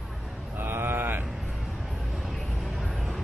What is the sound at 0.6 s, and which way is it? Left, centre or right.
Mantra, right.